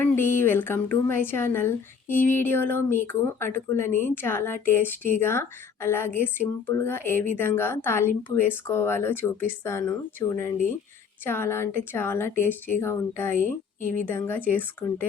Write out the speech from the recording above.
అండి, welcome to my channel. ఈ వీడియోలో మీకు అటుకులని చాలా టేస్టీగా అలాగే సింపుల్గా ఏ విధంగా తాలింపు వేసుకోవాలో చూపిస్తాను. చూడండి, చాలా అంటే చాలా టేస్టీగా ఉంటాయి ఈ విధంగా చేసుకుంటే.